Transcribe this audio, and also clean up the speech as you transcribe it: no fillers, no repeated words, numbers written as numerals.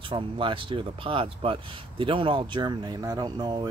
From last year, the pods, but they don't all germinate, and I don't know